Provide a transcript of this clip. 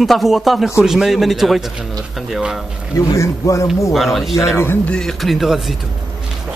Ṭṭarf wa ṭṭarf, niɣ kur ijj mani tuɣa-t? Yiwi-hen Bwana mu, yarri-hen-d, iqqen-ihen-d ɣer zzitun.